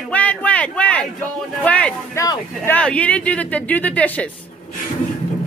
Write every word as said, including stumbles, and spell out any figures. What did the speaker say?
When, when, when? I don't know. When? No, no, you didn't do the, do the dishes.